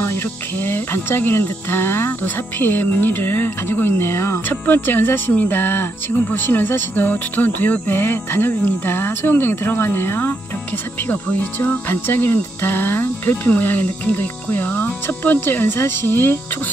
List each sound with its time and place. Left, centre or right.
0.0 s speech: left
4.6 s speech: left
11.1 s speech: left